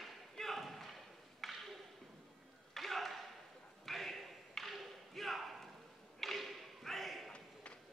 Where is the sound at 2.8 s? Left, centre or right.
Centre.